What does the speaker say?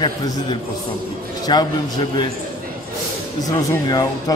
Jak prezydent postąpi. Chciałbym, żeby zrozumiał to,